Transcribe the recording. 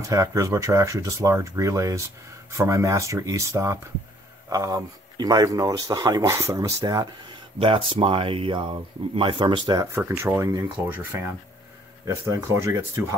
Contactors, which are actually just large relays for my master eStop. You might have noticed the Honeywell thermostat. That's my thermostat for controlling the enclosure fan. If the enclosure gets too hot,